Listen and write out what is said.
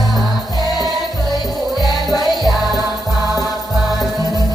แค้นเคยกู้แดนไว้อย่างบากบั่น